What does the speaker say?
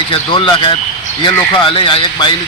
2 लाख आहेत. हे लोक आले, या एक बाईने.